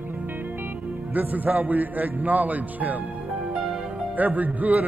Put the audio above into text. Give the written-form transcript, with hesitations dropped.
This is how we acknowledge him. Every good